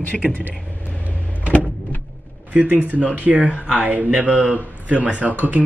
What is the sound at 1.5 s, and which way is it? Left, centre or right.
Power windows, left.